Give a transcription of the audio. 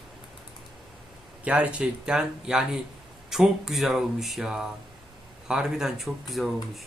Gerçekten yani çok güzel olmuş ya. Harbiden çok güzel olmuş.